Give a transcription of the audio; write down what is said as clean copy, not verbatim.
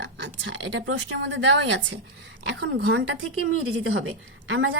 আচ্ছা, এটা প্রশ্নের মধ্যে দেওয়াই আছে। এখন ঘন্টা থেকে মিনিটে যেতে হবে। আমরা।